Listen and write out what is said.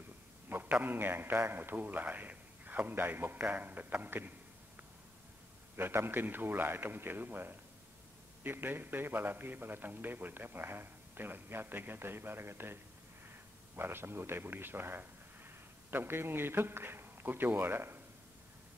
100.000 trang mà thu lại không đầy một trang là Tâm Kinh. Rồi Tâm Kinh thu lại trong chữ mà Yết đế, đế, ba la đế, ba la tăng đế, bồ tát ma ha, tức là ga tê ga tê ba ra ga tê ba ra sam gô tê bồ đi so ha. Trong cái nghi thức của chùa đó.